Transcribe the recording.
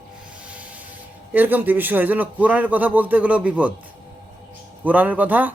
এরকম তো বিষয়। এই জন্য কোরআনের কথা বলতে গেলেও বিপদ, কোরআনের কথা।